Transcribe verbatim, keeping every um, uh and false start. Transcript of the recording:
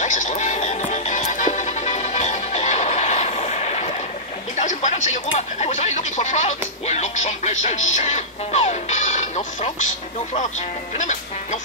Nicest little. It doesn't belong, Senor Puma. I was only looking for frogs. Well, look someplace else, see? No frogs? No frogs. Remember, no.